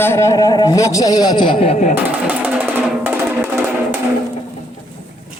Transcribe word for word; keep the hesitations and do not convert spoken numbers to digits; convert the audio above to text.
लोकशाही वाचवा.